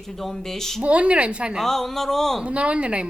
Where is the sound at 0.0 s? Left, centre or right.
Centre.